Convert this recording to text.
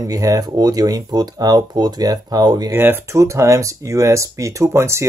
We have audio input, output, we have power, we have 2 times USB 2.0.